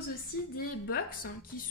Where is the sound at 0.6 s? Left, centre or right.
Left.